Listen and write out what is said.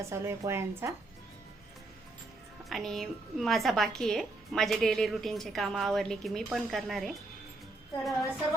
चालू आहे पोळ्यांचा आणि माझा बाकी आहे. माझे डेली रुटीनचे कामं आवरले की मी पण करणार आहे. तर सर्व.